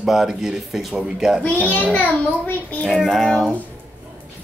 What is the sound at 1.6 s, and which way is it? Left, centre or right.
Speech, left.